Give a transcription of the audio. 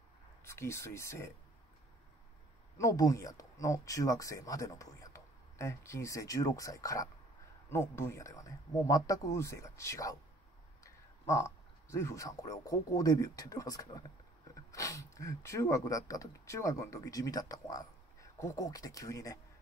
月水星の分野との中学生までの分野と、ね、金星16歳からの分野ではね、もう全く運勢が違う。まあ、随風さんこれを高校デビューって言ってますけどね。中学の時地味だった子が、高校来て急にね、